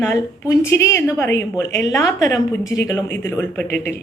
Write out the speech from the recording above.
എന്നാൽ പുഞ്ചിരി എന്ന് പറയുമ്പോൾ എല്ലാത്തരം പുഞ്ചിരികളും ഇതിൽ ഉൾപ്പെട്ടിട്ടില്ല.